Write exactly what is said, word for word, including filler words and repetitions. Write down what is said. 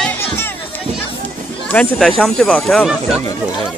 Vent til jeg kommer tilbake, da, vet du.